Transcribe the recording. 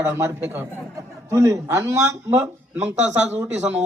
मारी fake. तुले? आणि मग? मग? मग तसाच उठीसन.